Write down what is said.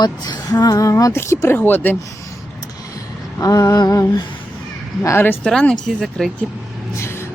От такі пригоди. А ресторани всі закриті.